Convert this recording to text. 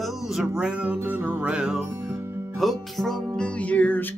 Goes around and around. Hopes from New Year's.